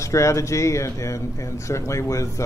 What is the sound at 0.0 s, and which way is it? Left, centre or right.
Speech, left.